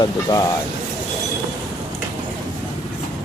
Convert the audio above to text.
दुकान।